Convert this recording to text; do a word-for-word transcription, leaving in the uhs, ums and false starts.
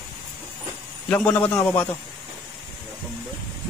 Ilang buwan na ba ito nga ba to?